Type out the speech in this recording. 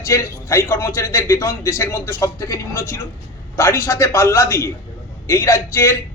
রাজ্যের স্থায়ী কর্মচারীদের বেতন দেশের মধ্যে সব থেকে নিম্ন ছিল। তারই সাথে পাল্লা দিয়ে এই রাজ্যের